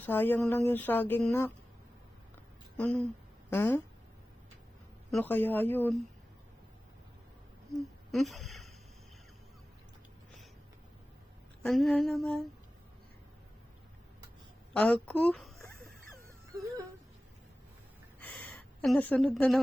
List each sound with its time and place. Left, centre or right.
0.0 s speech: centre
2.7 s speech: centre
5.1 s speech: centre
8.1 s speech: centre
11.6 s a sound: centre
14.7 s a woman's voice: centre
18.2 s a sound: centre